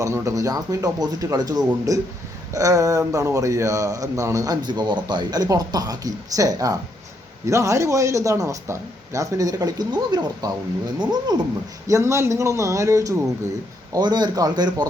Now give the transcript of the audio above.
പറഞ്ഞുകൊണ്ടിരുന്നത് ജാസ്മിന്റെ ഓപ്പോസിറ്റ് കളിച്ചത് കൊണ്ട് എന്താണ് പറയുക, എന്താണ് അൻസിബ പുറത്തായി, അല്ലെങ്കിൽ പുറത്താക്കി. ഇതാര് പോയാലും ഇതാണ് അവസ്ഥ. ജാസ്മിനെതിരെ കളിക്കുന്നു, ഇവർ പുറത്താവുന്നു എന്നൊന്നും. എന്നാൽ നിങ്ങളൊന്ന് ആലോചിച്ച് നോക്ക്, ഓരോരുത്തർക്കും ആൾക്കാർ.